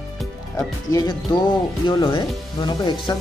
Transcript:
अब ये जो दो येलो है दोनों को एक साथ।